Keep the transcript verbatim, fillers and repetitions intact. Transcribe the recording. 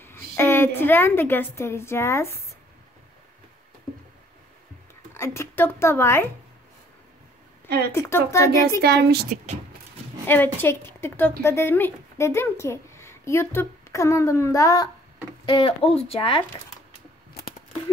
Ee, tren de göstereceğiz. TikTok'ta var. Evet, TikTok'ta TikTok'ta göstermiştik. Evet, çektik. TikTok'ta dedim, dedim ki YouTube kanalımda e, olacak.